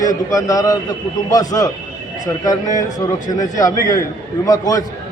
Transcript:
दुकानदाराच्या कुटुंबासह सरकारने संरक्षणाची हमी घ्यावी, विमा कवच.